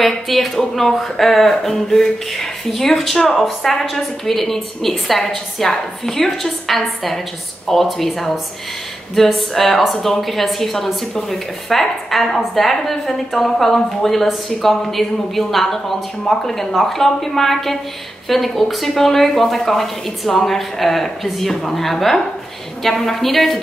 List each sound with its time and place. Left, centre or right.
0.0 s speech: centre